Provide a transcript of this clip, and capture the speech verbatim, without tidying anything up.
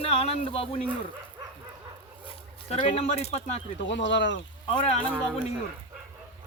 Anand Babu ನಿಂಗೂರ್, survey number ಇಪ್ಪತ್ನಾಲ್ಕು ರೀ. ತಗೊಂಡ್ ಹೋದಾರ. ಅವರೇ ಆನಂದ್ ಬಾಬು ನಿಂಗೂರ್.